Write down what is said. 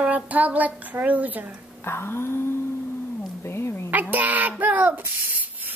Republic Cruiser. Oh, very nice. Attack mode!